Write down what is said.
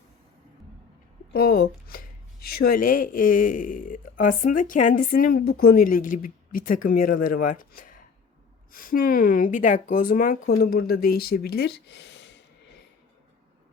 O şöyle aslında kendisinin bu konuyla ilgili bir takım yaraları var. Bir dakika, o zaman konu burada değişebilir.